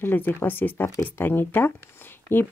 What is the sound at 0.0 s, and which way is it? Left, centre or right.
Speech, left.